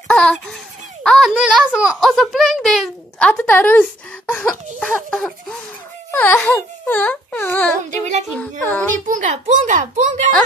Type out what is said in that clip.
Ah, nu, lasă-mă, o să plâng de atâta râs. Îmi trebuie lacrimi. Unde-i punga? Punga, punga!